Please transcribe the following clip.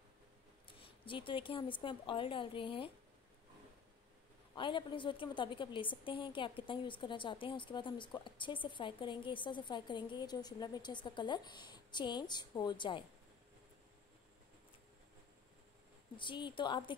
जी तो देखिए हम इसमें अब ऑयल डाल रहे हैं। ऑयल अपनी ज़रूरत के मुताबिक आप ले सकते हैं कि आप कितना यूज़ करना चाहते हैं। उसके बाद हम इसको अच्छे से फ्राई करेंगे, इस तरह से फ्राई करेंगे जो शिमला मिर्च है इसका कलर चेंज हो जाए। जी तो आप।